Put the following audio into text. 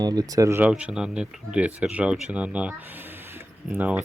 Але це ржавчина не туди, це ржавчина на.